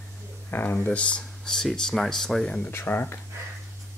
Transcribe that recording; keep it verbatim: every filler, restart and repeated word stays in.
And this seats nicely in the track.